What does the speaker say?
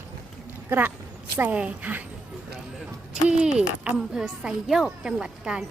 กระแสค่ะ ที่อำเภอไซโยกจังหวัดกาญ